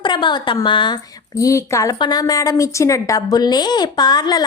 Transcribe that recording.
ప్రభావతమ్మ, ఈ కల్పన మేడం ఇచ్చిన డబ్బుల్నే పార్లర్.